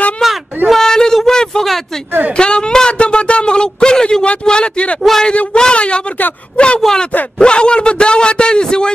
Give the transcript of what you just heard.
Kalamaan waalidu way fogaatay. Kalamaan dambe haddaan maqlo, kulligii waad waalatiina, waa idin waalayaa. Markaa waa waalateen, wax walba daawo haddaydisi.